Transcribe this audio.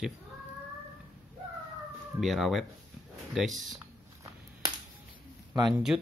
Sip. Biar awet guys. Lanjut.